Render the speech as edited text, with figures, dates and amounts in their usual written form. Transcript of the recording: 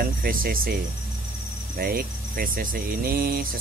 VCC. Baik, VCC ini.